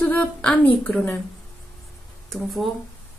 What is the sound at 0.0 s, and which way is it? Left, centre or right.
Speech, left.